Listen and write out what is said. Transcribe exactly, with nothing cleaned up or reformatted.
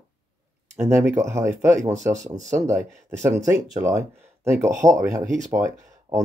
And then we got a high of thirty-one Celsius on Sunday, the seventeenth of July. Then it got hotter. We had a heat spike on